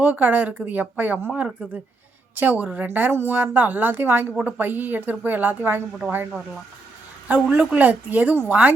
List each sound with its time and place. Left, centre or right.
0.0 s a woman's voice: right
7.3 s a woman's voice: right